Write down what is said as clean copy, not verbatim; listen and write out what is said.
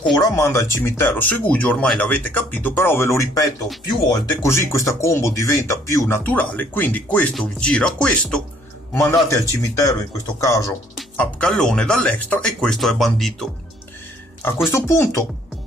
Ora manda al cimitero Segugio, ormai l'avete capito, però ve lo ripeto più volte così questa combo diventa più naturale. Quindi questo gira questo, mandate al cimitero in questo caso Apkallone dall'extra e questo è bandito. A questo punto